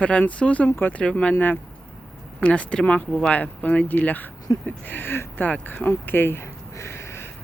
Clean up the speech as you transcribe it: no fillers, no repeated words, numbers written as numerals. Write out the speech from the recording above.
Французом, котрий в мене на стрімах буває по неділях. Так, окей.